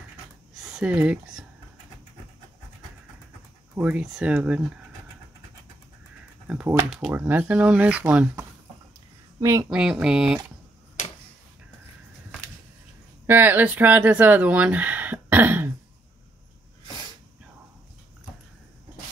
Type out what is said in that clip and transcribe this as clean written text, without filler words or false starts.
6, 47, and 44. Nothing on this one. Meep, meep, meep. All right, let's try this other one.